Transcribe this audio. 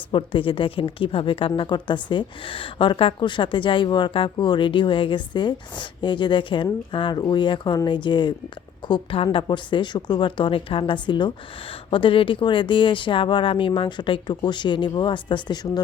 পড়তে। যে দেখেন কিভাবে কান্না করতেছে। ওর কাকুর সাথে যাইব, ওর কাকুও রেডি হয়ে গেছে। এই যে দেখেন, আর ওই এখন এই যে খুব ঠান্ডা পড়ছে, শুক্রবার তো অনেক ঠান্ডা ছিল। ওদের রেডি করে দিয়ে এসে আবার আমি মাংসটা একটু কষিয়ে নিব আস্তে আস্তে সুন্দর।